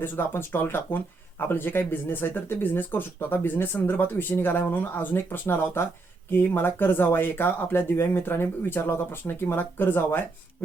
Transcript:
सुद्धा आपण स्टॉल टाकून आपले जे काही बिझनेस आहे तर ते बिझनेस करू शकतो. आता बिझनेस संदर्भात विषय निघाला म्हणून अजून एक प्रश्न आला होता की मला कर्ज हवं आहे. एका आपल्या दिव्यांग मित्राने विचारला होता प्रश्न की मला कर्ज हवं आहे.